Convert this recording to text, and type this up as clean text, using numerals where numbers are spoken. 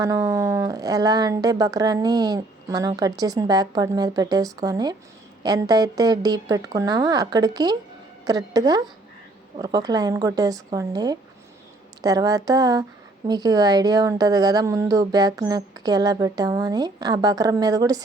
మనం ఎలా అంటే బకరాన్ని మనం కట్ చేసిన బ్యాక్ పార్ట్ మీద పెట్టేసుకొని ఎంత అయితే డీప్ పెట్టుకున్నామో అక్కడికి కరెక్ట్గా ఒక్కొక్క లైన్ కొట్టేసుకోండి. తర్వాత మీకు ఐడియా ఉంటుంది కదా ముందు బ్యాక్ నెక్కి ఎలా పెట్టాము అని, ఆ బకరం మీద కూడా.